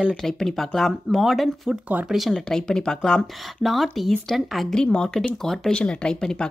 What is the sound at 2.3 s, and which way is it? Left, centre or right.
Speech, centre.